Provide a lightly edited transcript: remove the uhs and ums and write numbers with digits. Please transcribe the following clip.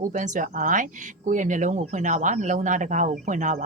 Open your eye. ကိုယ့်ရဲ့မျက်လုံးကိုဖွင့်ထားပါနှလုံးသားတံခါးကိုဖွင့်ထားပါ။